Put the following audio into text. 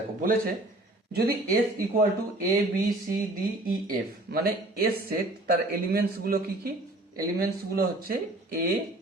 বলেছে যদি S equal to A B C D E F, মানে এস সেট, তার এলিমেন্টস গুলো কি কি? এলিমেন্টস গুলো হচ্ছে এ।